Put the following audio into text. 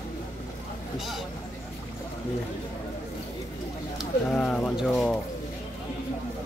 Ish. Ia. Man·jok.